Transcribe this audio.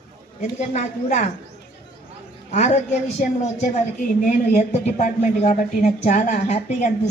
ఎందుకంటే నాకు కూడా ఆరోగ్య విషయంలో వచ్చేవారికి నేను హెల్త్ డిపార్ట్మెంట్ కాబట్టి నాకు చాలా హ్యాపీగా అనిపిస్తుంది.